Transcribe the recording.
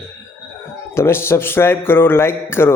તમે સબસ્ક્રાઈબ કરો, લાઈક કરો.